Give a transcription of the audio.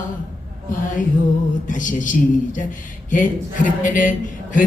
봐요. 다시 시작. 그대는.